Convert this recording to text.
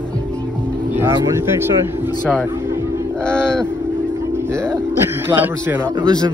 Yeah. What do you think, sorry? Sorry. Yeah. I'm glad we're seeing up. It was a